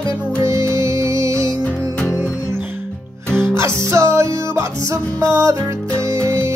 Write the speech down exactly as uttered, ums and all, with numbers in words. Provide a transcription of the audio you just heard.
Ring. I saw you bought some other things.